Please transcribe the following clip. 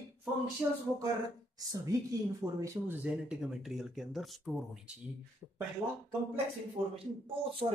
Functions वो कर रहा है, सभी की इंफॉर्मेशन उस जेनेटिक मटेरियल के अंदर स्टोर होनी चाहिए। तो पहला कॉम्प्लेक्स इंफॉर्मेशन, बहुत सारे।